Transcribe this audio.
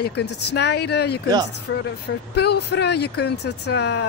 Je kunt het snijden, je kunt het verpulveren, je kunt het...